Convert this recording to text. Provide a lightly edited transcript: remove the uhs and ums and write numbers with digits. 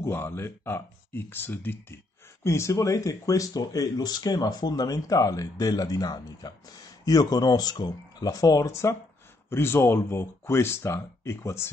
Uguale a x dt. Quindi, se volete, questo è lo schema fondamentale della dinamica. Io conosco la forza, risolvo questa equazione.